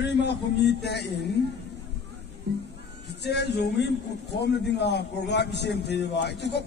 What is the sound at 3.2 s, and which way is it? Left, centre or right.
A man's voice, left.